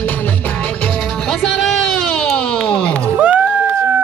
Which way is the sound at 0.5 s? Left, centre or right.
Centre.